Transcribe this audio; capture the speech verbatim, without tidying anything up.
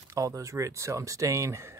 all those roots. So I'm staying